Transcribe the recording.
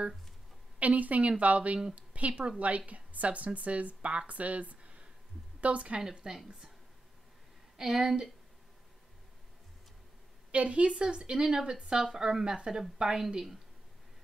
Anything involving paper-like substances, boxes, those kind of things. And adhesives in and of itself are a method of binding.